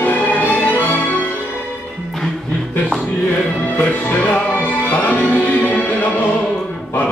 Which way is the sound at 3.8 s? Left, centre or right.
Left.